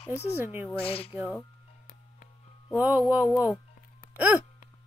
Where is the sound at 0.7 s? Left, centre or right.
Left.